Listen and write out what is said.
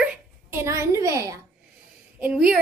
And I'm Nevaeh. And we are